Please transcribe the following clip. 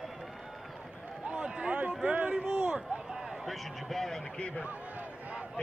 Come on, Dave, don't give him any more. Christian Jabbar on the keeper.